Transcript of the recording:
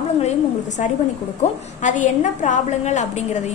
ப்ராப்ளங்களையும் உங்களுக்கு சரி பண்ணி கொடுக்கும். அது என்ன ப்ராப்ளங்கள் அப்படிங்கிறதையும்.